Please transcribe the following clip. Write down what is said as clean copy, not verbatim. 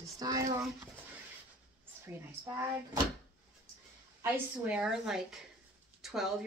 Style. It's a pretty nice bag. I swear, like 12